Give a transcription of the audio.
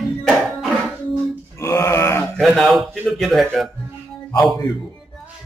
Canal Sinuquinha do Recanto. Ao vivo.